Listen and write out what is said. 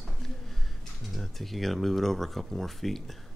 I think you got to move it over a couple more feet.